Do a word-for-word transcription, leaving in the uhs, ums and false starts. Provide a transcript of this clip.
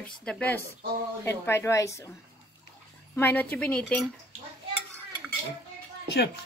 The best. And fried rice. Mine, what you been eating? Chips.